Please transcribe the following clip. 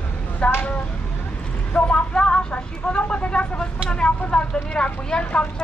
Dar vom afla așa și vă dau bătălia să vă spună, noi am fost la întâlnirea cu el, cam ce.